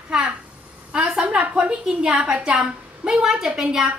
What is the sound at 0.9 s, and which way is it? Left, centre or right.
A woman's voice, right.